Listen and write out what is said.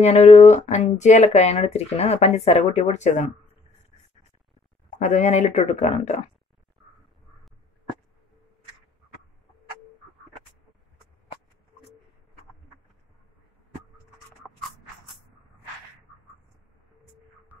ഞാനൊരു 5 ഏലക്കായാണ് എടുത്തിരിക്കുന്നത്. പഞ്ചസാര കൂട്ടി പൊടിച്ചതാണ്. അത് ഞാൻ അതിലിട്ട് കൊടുക്കുകയാണ് കേട്ടോ.